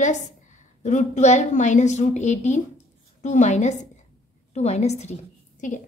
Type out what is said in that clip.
Plus root 12 minus root 18 2 minus 2 minus 3, ठीक है।